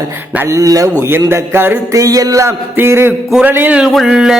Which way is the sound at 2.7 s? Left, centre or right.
Right.